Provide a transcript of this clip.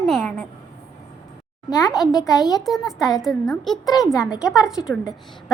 തന്നെയാണ്. ഞാൻ എന്റെ കൈയെത്തുന്ന സ്ഥലത്തു നിന്നും ഇത്രയും ചാമ്പയ്ക്ക പറിച്ചിട്ടുണ്ട്.